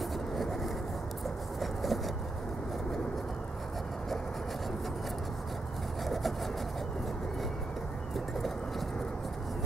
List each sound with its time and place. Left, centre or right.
0.0 s vehicle: centre
1.6 s a sound: centre
6.0 s vehicle: centre